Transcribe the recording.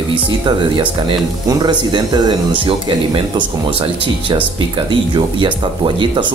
Visita de Díaz-Canel, un residente denunció que alimentos como salchichas, picadillo y hasta toallitas